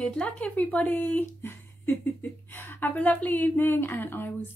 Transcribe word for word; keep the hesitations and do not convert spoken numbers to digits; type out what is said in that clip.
Good luck, everybody. Have a lovely evening, and I will